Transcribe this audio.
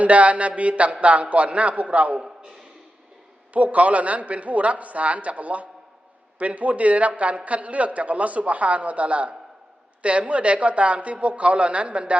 ดานบีต่างๆก่อนหน้าพวกเรา พวกเขาเหล่านั้นเป็นผู้รับสารจากอัลลอฮ์ เป็นผู้ที่ได้รับการคัดเลือกจากอัลลอฮ์ซุบฮานะฮูวะตะอาลา แต่เมื่อใดก็ตามที่พวกเขาเหล่านั้นบรรดา